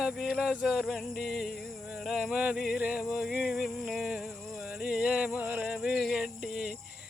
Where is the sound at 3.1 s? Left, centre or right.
Centre.